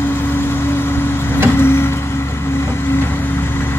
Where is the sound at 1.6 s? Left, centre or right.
Left.